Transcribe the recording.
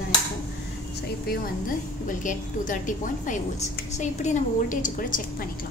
இருக்கும். ஸோ இப்போயும் வந்து will get 230.5 volts. So இப்படி நம்ம வோல்டேஜ் கூட செக் பண்ணிக்கலாம்.